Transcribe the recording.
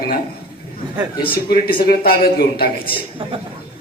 ना, हे सिक्युरिटी सगळे ताब्यात घेऊन टाकायची.